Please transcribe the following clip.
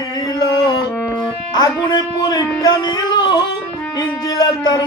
আগুনে পরীক্ষা নিল, ইঞ্জিলা তার।